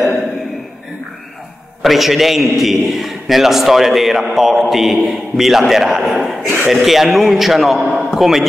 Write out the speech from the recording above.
precedenti nella storia dei rapporti bilaterali, perché annunciano, come